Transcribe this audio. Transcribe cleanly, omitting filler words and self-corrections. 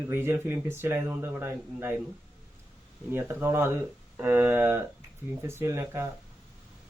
Regional film festival ആയതുകൊണ്ട് ഇവിടെ ഉണ്ടായിരുന്നു. ഇനി എത്രത്തോളം അത് ഫിലിം ഫെസ്റ്റിവലിനൊക്കെ.